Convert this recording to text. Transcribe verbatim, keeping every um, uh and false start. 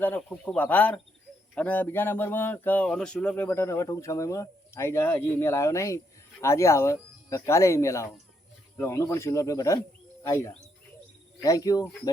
બધાનો ખૂબ ખૂબ આભાર. અને બીજા નંબરમાં કે આનું silver play button હવે ટૂંક સમયમાં આવી જાય. હજી ઈમેલ આવ્યો નહીં, આજે આવે કે કાલે ઈમેલ આવે, એટલે આનું પણ silver play button આવી જાય. Thank you.